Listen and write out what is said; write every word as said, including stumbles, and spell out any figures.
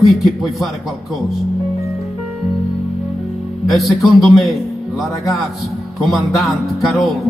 Qui che puoi fare qualcosa. E secondo me la ragazza, comandante Carola,